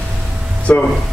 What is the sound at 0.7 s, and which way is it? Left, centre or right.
Speech, left.